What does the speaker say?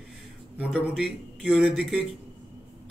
মোটামুটি কিওরের দিকেই।